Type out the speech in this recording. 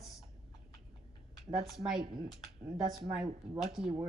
That's my lucky word.